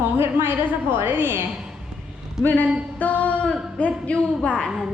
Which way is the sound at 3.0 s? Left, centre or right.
Left.